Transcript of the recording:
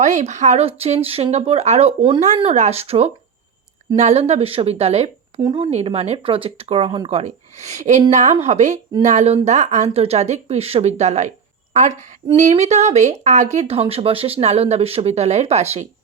ভারত, চীন, সিঙ্গাপুর আরও অন্যান্য রাষ্ট্র নালন্দা বিশ্ববিদ্যালয়ে পুনর্নির্মাণের প্রজেক্ট গ্রহণ করে। এর নাম হবে নালন্দা আন্তর্জাতিক বিশ্ববিদ্যালয় আর নির্মিত হবে আগের ধ্বংসাবশেষ নালন্দা বিশ্ববিদ্যালয়ের পাশেই।